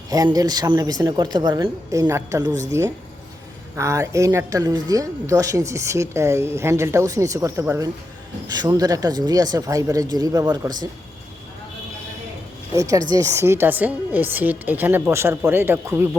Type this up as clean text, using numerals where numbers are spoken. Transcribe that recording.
Handle সামনে পিছনে করতে পারবেন এই নাটটা লুজ দিয়ে। আর এই নাটটা লুজ দিয়ে 10 ইঞ্চি সিট, এই হ্যান্ডেলটা উঁচু নিচু করতে পারবেন। সুন্দর একটা ঝুড়ি আছে, ফাইবারের ঝুড়ি ব্যবহার করছে। এটার যে সিট আছে, এই সিট এখানে বসার পরে এটা খুবই।